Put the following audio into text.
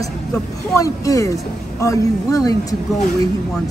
The point is, are you willing to go where he wants?